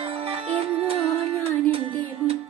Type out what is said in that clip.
എന്നോ ഞാൻ എന്റെ.